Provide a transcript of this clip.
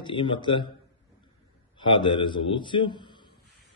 Imate HD rezoluciju.